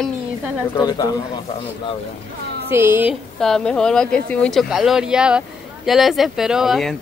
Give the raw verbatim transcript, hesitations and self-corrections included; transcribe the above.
Yo creo que estaba mejor cuando estaba nublado ya. Sí, estaba mejor, va, que sí, mucho calor ya, va. Ya lo desesperó, va.